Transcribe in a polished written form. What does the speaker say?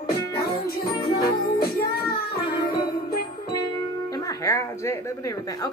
Don't you close your eyes. And my hair all jacked up and everything.